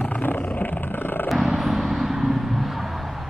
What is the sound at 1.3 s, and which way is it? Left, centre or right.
Vehicle, centre.